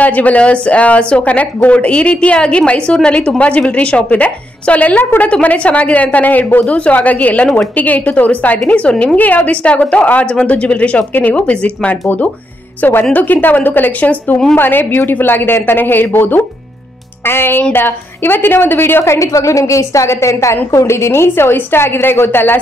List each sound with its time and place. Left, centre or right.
0.0 s a woman's voice: left
19.1 s a woman's voice: left